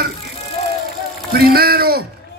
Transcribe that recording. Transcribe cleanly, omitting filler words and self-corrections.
Primero.